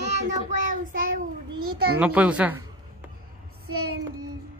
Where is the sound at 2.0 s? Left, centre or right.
Centre.